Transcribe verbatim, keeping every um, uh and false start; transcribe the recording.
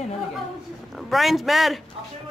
Brian's mad.